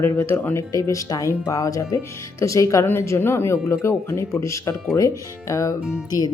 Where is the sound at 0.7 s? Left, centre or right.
Left.